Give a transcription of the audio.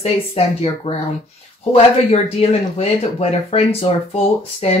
Stand your ground. Whoever you're dealing with, whether friends or foe, stand.